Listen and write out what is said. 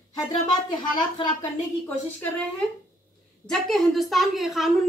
हैदराबाद के हालात ख़राब करने की कोशिश कर रहे हैं, जबकि हिंदुस्तान के कानून।